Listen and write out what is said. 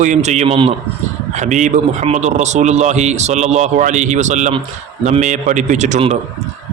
ചെയ്യുമെന്ന് ഹബീബ് മുഹമ്മദുർ റസൂലുള്ളാഹി സ്വല്ലല്ലാഹു അലൈഹി വസല്ലം നമ്മെ പഠിപ്പിച്ചിട്ടുണ്ട്.